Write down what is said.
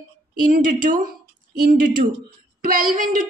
Into 2 into 2. 12 into